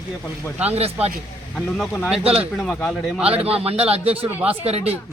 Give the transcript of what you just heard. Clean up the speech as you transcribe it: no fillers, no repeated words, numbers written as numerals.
Congress party అందులో ఉన్న ఒక నాయకుడు చెప్పిండు మాకు ఆల్రెడీ. ఆల్రెడీ మా మండల అధ్యక్షుడు భాస్కర్ రెడ్డి.